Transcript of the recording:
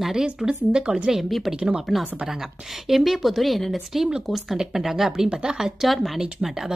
நிறைய ஸ்டூடெண்ட்ஸ் இந்த காலேஜில் எம்பிஏ படிக்கணும் அப்படின்னு ஆசைப்படுறாங்க. எம்பிஏ பொறுத்தவரை என்னென்ன ஸ்ட்ரீமில் கோர்ஸ் கண்டக்ட் பண்ணுறாங்க அப்படின்னு பார்த்தா ஹெச்ஆர் மேனேஜ்மெண்ட், அதாவது.